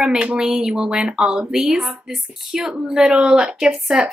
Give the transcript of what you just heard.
Maybelline, you will win all of these. I have this cute little gift set.